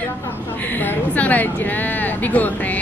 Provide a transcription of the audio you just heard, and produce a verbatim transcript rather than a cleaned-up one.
Pisang raja digoreng.